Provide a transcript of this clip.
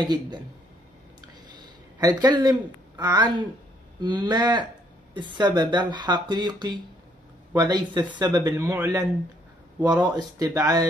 جدا. هنتكلم عن ما السبب الحقيقي وليس السبب المعلن وراء استبعاد.